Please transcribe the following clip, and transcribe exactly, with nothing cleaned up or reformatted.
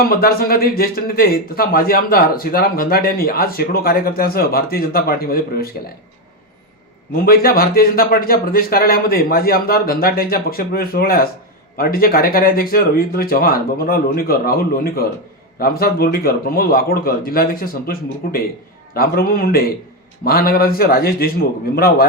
मतदारसंघातील ज्येष्ठ नेते तथा माजी आमदार सीताराम घनदाट यांनी आज शेकडो कार्यकर्त्यांसह भारतीय जनता पार्टीमध्ये प्रवेश केला आहे. मुंबईतल्या भारतीय जनता पार्टीच्या प्रदेश कार्यालयामध्ये माजी आमदार घनदाट यांच्या पक्षप्रवेश सोहळ्यास पार्टीचे कार्यकारी अध्यक्ष रवींद्र चव्हाण, बबनराव लोणीकर, राहुल लोणीकर, रामप्रसाद बोर्डीकर, प्रमोद वाकोडकर, जिल्हाध्यक्ष संतोष मुरकुटे, रामप्रभू मुंडे, महानगराध्यक्ष राजेश देशमुख, भीमराव वाय.